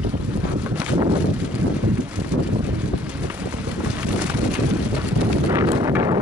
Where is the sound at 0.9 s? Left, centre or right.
Centre.